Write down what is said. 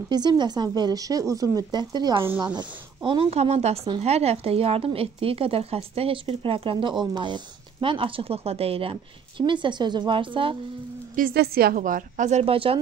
Bizimləsən verilişi uzun müddətdir yayımlanır. Onun komandasının hər həftə yardım etdiyi qədər xəstə heç bir proqramda olmayıb. Mən açıqlıqla deyirəm, kiminsə sözü varsa, bizdə siyahı var. Azərbaycanın.